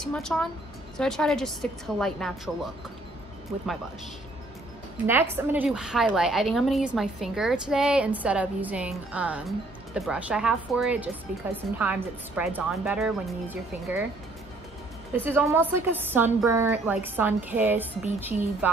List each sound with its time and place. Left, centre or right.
0.0 s a woman's voice: centre
5.0 s a woman's voice: centre
15.1 s a woman's voice: centre